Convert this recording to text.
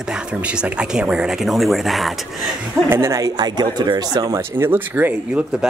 The bathroom, she's like, I can't wear it. I can only wear the hat. And then I guilted her so much. And it looks great. You look the best.